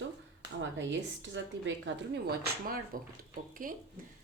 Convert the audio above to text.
ಆವಾಗ ಎಷ್ಟು ಸತಿ ಬೇಕಾದರೂ ನೀವು ವಾಚ್ ಮಾಡಬಹುದು. ಓಕೆ.